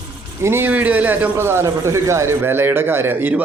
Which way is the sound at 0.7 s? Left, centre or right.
Right.